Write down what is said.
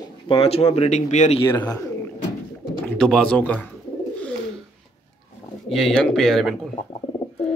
पांचवा breeding pair ये रहा दुबाज़ों का, ये यंग पेयर है बिल्कुल।